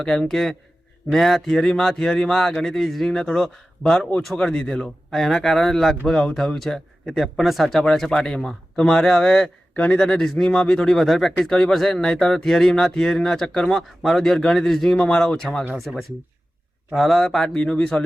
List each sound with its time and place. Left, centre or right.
0.0 s speech: centre
9.7 s speech: left
10.0 s speech: centre